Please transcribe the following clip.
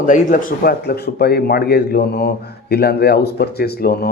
ಒಂದು 5 ಲಕ್ಷ ರೂಪಾಯಿ, 10 ಲಕ್ಷ ರೂಪಾಯಿ ಮಾರ್ಗೇಜ್ ಲೋನು, ಇಲ್ಲಾಂದರೆ house purchase loan.